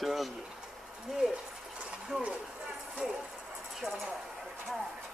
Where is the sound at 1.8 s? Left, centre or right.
Centre.